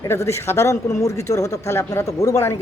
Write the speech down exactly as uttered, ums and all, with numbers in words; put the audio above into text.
এটা যদি সাধারণ কোনো মুরগি চোর হতো তাহলে আপনারা তো গরু বাড়ানি।